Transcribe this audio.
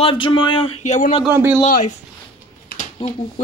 Live, Jeremiah? Yeah, we're not gonna be live.